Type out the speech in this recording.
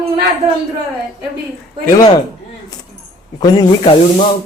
அடுத்து வந்துருவாங்க. எப்படி? ஏமா கொஞ்சம் நீ கழுவிடுமா?